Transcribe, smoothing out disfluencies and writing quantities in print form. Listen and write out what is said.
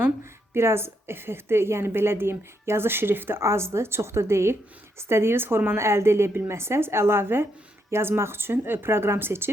Biraz effekti, yəni belə deyim, yazı şrifti azdır, çox da deyil. İstədiyiniz formanı əldə eləyə bilməsəz, əlavə yazmaq üçün proqram seçib.